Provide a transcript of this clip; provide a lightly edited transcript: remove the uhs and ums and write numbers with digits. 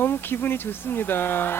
너무 기분이 좋습니다.